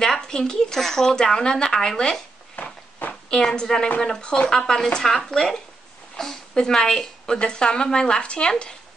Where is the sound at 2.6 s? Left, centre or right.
Left.